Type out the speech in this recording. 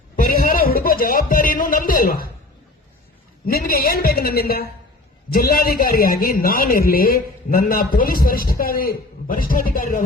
ಪರಿಹಾರ ಹುಡುಕೋ ಜವಾಬ್ದಾರಿನೂ ನಮ್ದೇ ಅಲ್ವಾ? ನಿಮ್ಗೆ ಏನ್ ಬೇಕು ನನ್ನಿಂದ? ಜಿಲ್ಲಾಧಿಕಾರಿಯಾಗಿ ನಾನಿರ್ಲಿ, ನನ್ನ ಪೊಲೀಸ್ ವರಿಷ್ಠಾಧಿಕಾರಿ.